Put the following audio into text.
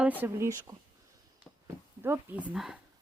В ліжку. Допізно.